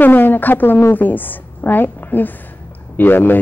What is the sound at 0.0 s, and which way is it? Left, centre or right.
A woman's voice, left.